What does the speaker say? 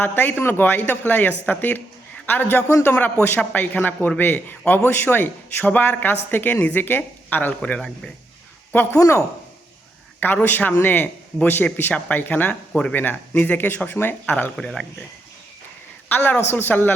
তাই তোমরা গয়িদ ফালা ইয়াস্তাতির, আর যখন তোমরা প্রস্রাব পায়খানা করবে অবশ্যই সবার কাছ থেকে নিজেকে আড়াল করে রাখবে, কখনো কারোর সামনে বসে পেশাব পায়খানা করবে না, নিজেকে সবসময় আড়াল করে রাখবে। আল্লাহ রসুল সাল্লাল্লাহু।